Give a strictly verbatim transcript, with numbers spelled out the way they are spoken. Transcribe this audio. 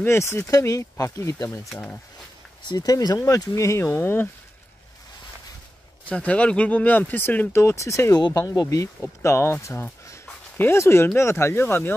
열매 시스템이 바뀌기 때문에. 자, 시스템이 정말 중요해요. 자, 대가리 굵으면 피슬림 또 치세요. 방법이 없다. 자, 계속 열매가 달려가면.